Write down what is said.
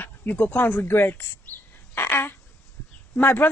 You go come regret. My brother.